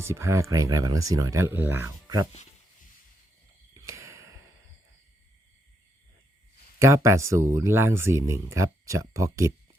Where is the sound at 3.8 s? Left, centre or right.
Centre.